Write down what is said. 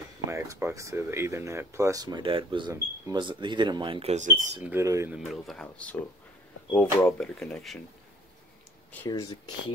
My Xbox to the Ethernet. Plus, my dad he didn't mind because it's literally in the middle of the house. So overall, better connection. Here's the key.